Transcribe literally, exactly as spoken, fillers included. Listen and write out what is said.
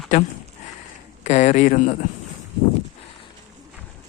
കയറിയിരുന്നത്.